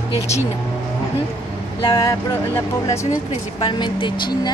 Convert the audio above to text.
Y el chino. La población es principalmente china.